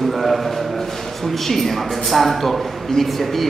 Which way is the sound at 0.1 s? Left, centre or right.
Centre.